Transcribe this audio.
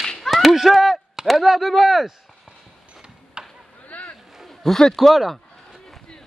Touché! La noire de Moès. Vous faites quoi là?